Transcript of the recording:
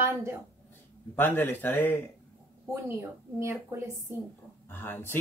Palmdale. En Palmdale estaré. Junio, miércoles 5. Ajá, el